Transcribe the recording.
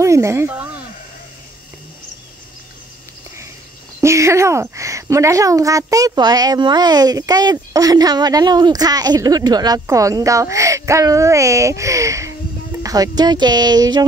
Nữa mà đã lòng cá tết bỏ em mới cái nào mà đã lòng cá em lúc đó là còn câu có lúa họ chơi chè trong.